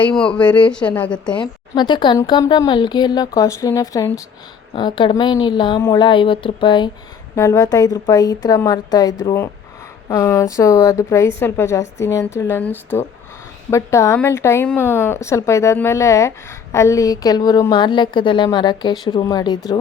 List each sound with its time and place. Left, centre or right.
0.3 s a woman's voice: centre
1.7 s a woman's voice: centre